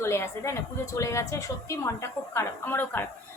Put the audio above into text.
চলে আসে, তাই না? পুজো চলে গেছে, সত্যি মনটা খুব খারাপ, আমারও খারাপ।